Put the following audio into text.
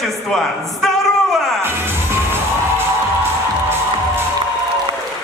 Здорово!